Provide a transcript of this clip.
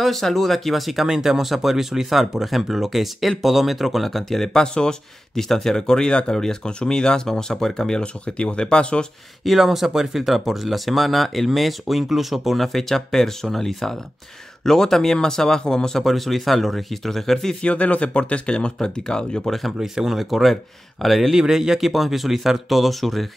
De salud, aquí básicamente vamos a poder visualizar, por ejemplo, lo que es el podómetro con la cantidad de pasos, distancia recorrida, calorías consumidas. Vamos a poder cambiar los objetivos de pasos y lo vamos a poder filtrar por la semana, el mes o incluso por una fecha personalizada. Luego también más abajo vamos a poder visualizar los registros de ejercicio de los deportes que hayamos practicado. Yo, por ejemplo, hice uno de correr al aire libre y aquí podemos visualizar todos sus registros.